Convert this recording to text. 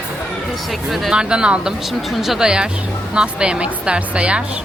Teşekkür ederim. Bunlardan aldım. Şimdi Tunca da yer. Nas da yemek isterse yer.